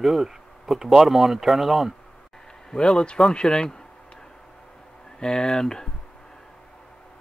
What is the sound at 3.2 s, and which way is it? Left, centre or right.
Speech, centre.